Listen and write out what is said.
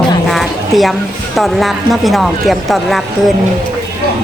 ก็เตรียมต้อนรับเนาะพี่น้องเตรียมต้อนรับเพิ่น